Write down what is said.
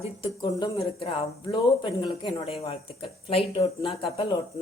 சாதித்து கொண்டும் இருக்கிற அவ்வளோ பெண்களுக்கும் என்னுடைய வாழ்த்துக்கள். ஃப்ளைட் ஓட்டுனா, கப்பல் ஓட்டுனா.